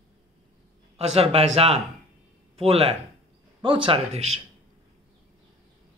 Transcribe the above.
Azerbaijan, Poland, बहुत सारे देश हैं।